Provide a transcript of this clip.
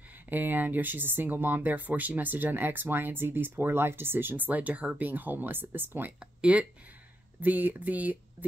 And, you know, she's a single mom, therefore she must have done X, Y, and Z. These poor life decisions led to her being homeless at this point. The